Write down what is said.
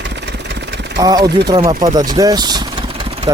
A od jutra ma padać deszcz.